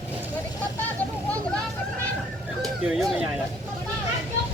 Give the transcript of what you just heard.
จื่ออยู่ไม่ใหญ่เลย